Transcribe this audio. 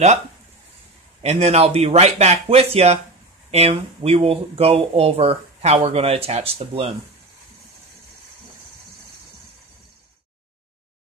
Up, and then I'll be right back with you and we will go over how we're going to attach the bloom.